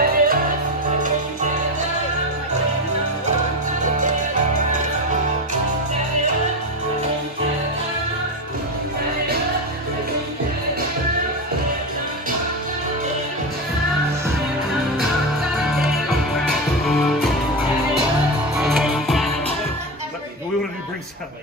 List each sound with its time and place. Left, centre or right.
0.0 s music: right
15.7 s music: centre
18.6 s music: centre